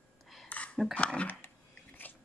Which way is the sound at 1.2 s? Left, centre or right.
Left.